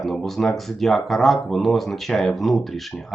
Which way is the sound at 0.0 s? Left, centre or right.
Centre.